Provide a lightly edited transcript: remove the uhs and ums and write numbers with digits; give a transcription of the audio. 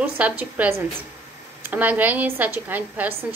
Subject present. My granny is such a kind person.